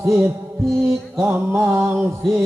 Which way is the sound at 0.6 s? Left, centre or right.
Centre.